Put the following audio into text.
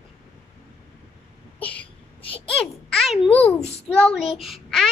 If I move slowly, I